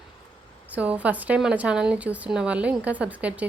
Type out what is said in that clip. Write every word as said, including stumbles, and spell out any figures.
So first time మన ఛానల్ని చూస్తున్న వాళ్ళు ఇంకా సబ్స్క్రైబ్.